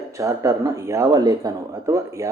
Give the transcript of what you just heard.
ಚಾರ್ಟರ್ನ ಯಾವ ಲೇಖನವು ಅಥವಾ ಯಾವ.